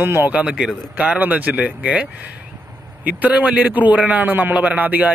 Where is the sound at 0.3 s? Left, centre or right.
Centre.